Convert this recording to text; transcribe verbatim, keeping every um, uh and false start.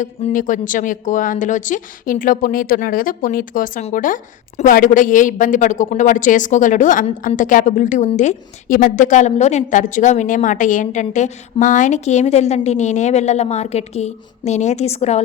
ఉన్ని కొంచెం ఎక్కువ. అందులో వచ్చి ఇంట్లో పునీత్ ఉన్నాడు కదా, పునీత్ కోసం కూడా వాడు కూడా ఏ ఇబ్బంది పడుకోకుండా వాడు చేసుకోగలడు, అంత క్యాపబిలిటీ ఉంది. ఈ మధ్య కాలంలో నేను తరచుగా వినే మాట ఏంటంటే, మా ఆయనకి ఏమి తెలియదండి, నేనే వెళ్ళాల మార్కెట్కి, నేనే తీసుకురావాలి.